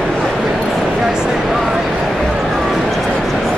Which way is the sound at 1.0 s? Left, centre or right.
Centre.